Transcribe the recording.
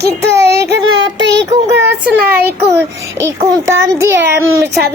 কিন্তু এখানে একটা ইকুন আছে না, ইকুন ইকুন টান দিয়ে আমি।